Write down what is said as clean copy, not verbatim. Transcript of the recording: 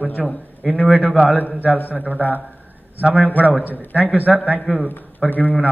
కొంచెం ఇన్నోవేటివ్గా ఆలోచించాల్సినటువంటి సమయం కూడా వచ్చింది. Thank you sir, thank you for giving.